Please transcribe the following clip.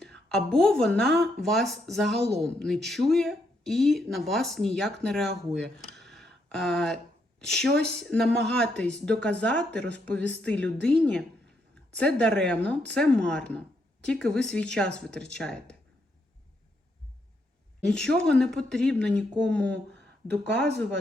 Або вона вас загалом не чує і на вас ніяк не реагує. Щось намагатись доказати, розповісти людині — це даремно, це марно. Тільки ви свій час витрачаєте. Нічого не потрібно нікому доказувати.